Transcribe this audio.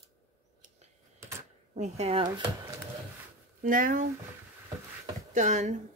We have now done.